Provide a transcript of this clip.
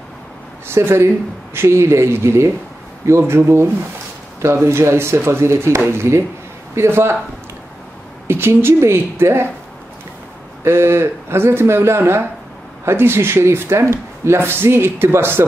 Seferin şeyiyle ilgili, yolculuğun tabiri caizse faziletiyle ilgili. Bir defa ikinci beyitte Hazreti Mevlana hadis-i şeriften lafzi iktibasta.